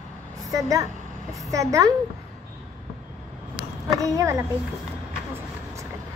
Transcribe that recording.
सदंग और ये वाला पेज।